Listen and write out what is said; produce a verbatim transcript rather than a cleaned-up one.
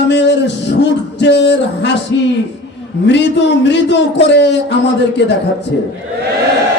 সূর্যের হাসি মৃদু মৃদু করে আমাদেরকে দেখাচ্ছে।